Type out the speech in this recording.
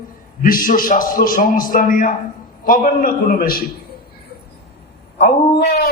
বিশ্ব স্বাস্থ্য সংস্থা নিয়ে পাবেন না কোনো মেশিন। আল্লাহ।